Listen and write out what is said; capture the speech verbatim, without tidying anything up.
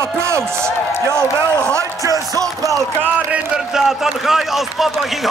Applaus. Jawel, handjes op elkaar inderdaad. Dan ga je als papa gigantisch.